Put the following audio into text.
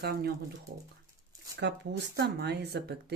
В нього духовка. Капуста має запекти.